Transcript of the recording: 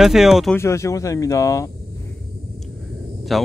안녕하세요. 도시와 시골사입니다. 자,